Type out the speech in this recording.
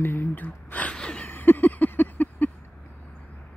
ما عنده.